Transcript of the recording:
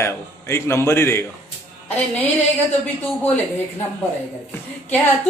वो एक नंबर ही रहेगा। अरे नहीं रहेगा तो भी तू बोलेगा एक नंबर है करके। क्या?